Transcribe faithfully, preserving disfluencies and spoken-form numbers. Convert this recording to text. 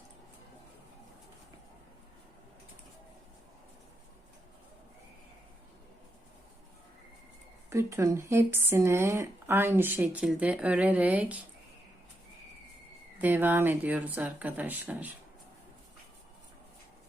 Bütün hepsine aynı şekilde örerek devam ediyoruz arkadaşlar.